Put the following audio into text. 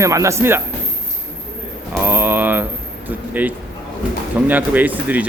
만났습니다. 두 경량급 에이스들이죠.